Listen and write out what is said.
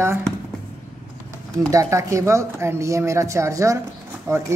Data cable and ये मेरा charger और।